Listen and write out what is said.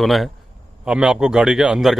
होना है। अब मैं आपको गाड़ी के अंदर।